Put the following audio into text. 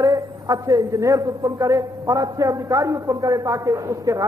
अच्छे इंजीनियर्स उत्पन्न करे और अच्छे अधिकारी उत्पन्न करे, ताकि उसके।